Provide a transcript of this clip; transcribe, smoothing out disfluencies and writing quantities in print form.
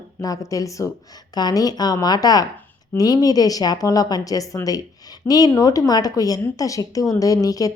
నాకు తెలుసు. కానీ ఆ మాట నీ మీదే శాపంలా పనిచేస్తుంది. నీ నోటి మాటకు ఎంత శక్తి ఉందో నీకే.